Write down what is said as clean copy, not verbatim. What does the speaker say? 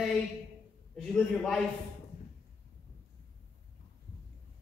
As you live your life.